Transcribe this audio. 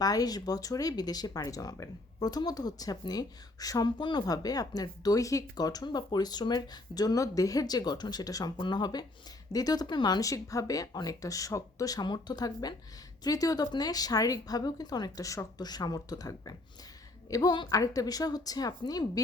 22 বছরেই বিদেশে পাড়ি জমাবেন। প্রথমত হচ্ছে আপনি সম্পূর্ণভাবে আপনার দৈহিক গঠন বা পরিশ্রমের জন্য দেহের যে গঠন সেটা সম্পূর্ণ হবে। দ্বিতীয়ত আপনি মানসিকভাবে অনেকটা শক্ত সামর্থ্য থাকবেন। তৃতীয়ত আপনি শারীরিকভাবেও কিন্তু অনেকটা শক্ত সামর্থ্য থাকবেন। এবং আরেকটা বিষয় হচ্ছে আপনি